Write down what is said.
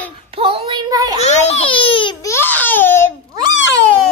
Pulling my eyes.